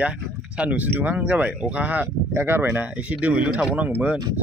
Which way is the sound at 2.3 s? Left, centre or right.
Right.